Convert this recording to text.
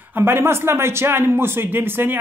Amba ni masilama icha ani muso i denmisɛnnin.